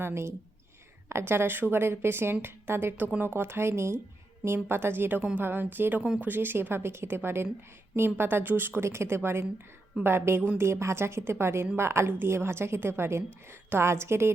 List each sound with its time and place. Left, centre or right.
0.0 s a woman's voice: right